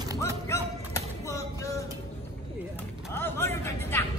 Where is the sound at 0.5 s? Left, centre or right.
Centre.